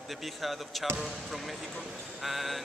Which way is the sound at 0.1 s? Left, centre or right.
Centre.